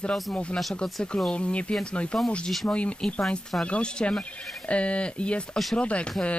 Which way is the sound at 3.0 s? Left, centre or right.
Centre.